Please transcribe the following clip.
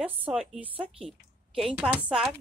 Olha só isso aqui. Quem passar